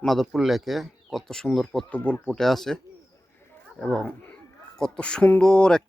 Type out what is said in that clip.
মাধবপুর লেকে কত সুন্দর পদ্ম ফুল ফুটে আছে এবং কত সুন্দর।